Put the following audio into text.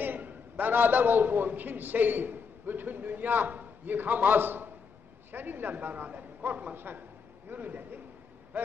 Beraber olduğum kimseyi bütün dünya yıkamaz. Seninle beraberim, korkma sen, yürü dedi.